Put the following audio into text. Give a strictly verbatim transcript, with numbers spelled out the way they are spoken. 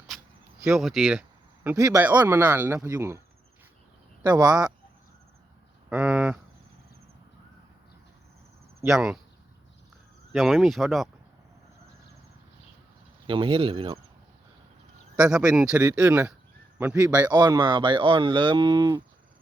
เคี้ยวขจีเลย มันพี่ใบอ่อนมานานแล้วนะพยุงเนี่ย แต่ว่า เอ่อ ยัง ยังไม่มีช่อดอก ยังไม่เห็นเลยพี่น้อง แต่ถ้าเป็นชนิดอื่นนะ มันพี่ใบอ่อนมาใบอ่อนเริ่ม